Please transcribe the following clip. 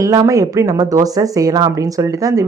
இல்லாமல் எப்படி நம்ம தோசை செய்யலாம் அப்படின்னு சொல்லிட்டு தான் இந்த.